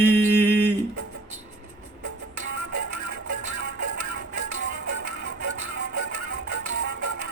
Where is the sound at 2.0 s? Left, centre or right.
Right.